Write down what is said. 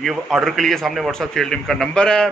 ये ऑर्डर के लिए सामने WhatsApp sale team का नंबर है।